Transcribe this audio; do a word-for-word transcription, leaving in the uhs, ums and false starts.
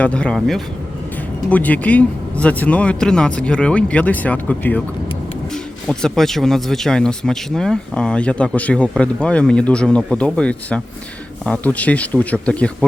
Грамів. Будь-який за ціною тринадцять гривень п'ятдесят копійок. Оце печиво надзвичайно смачне. Я також його придбаю, мені дуже воно подобається. А тут шість штучок таких.